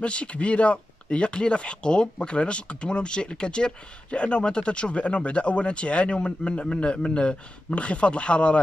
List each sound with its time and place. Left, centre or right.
0.0 s speech: left